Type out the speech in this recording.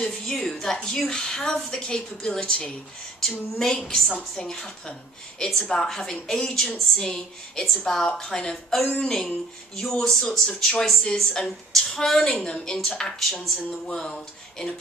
Of you that you have the capability to make something happen. It's about having agency, it's about kind of owning your sorts of choices and turning them into actions in the world in a